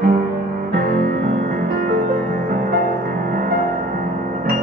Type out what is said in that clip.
(no speech)